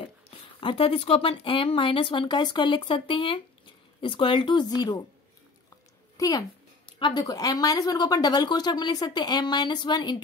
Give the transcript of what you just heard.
अर्थात इसको अपन m minus 1 का स्क्वायर लिख सकते हैं इक्वल टू 0। ठीक है, अब देखो m minus 1 को अपन डबल कोष्टक में लिख सकते हैं, m minus 1 into।